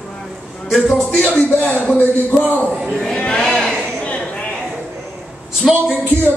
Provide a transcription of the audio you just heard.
It's going to still be bad when they get grown. Smoking kills.